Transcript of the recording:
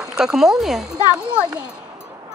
Как молния? Да, молния.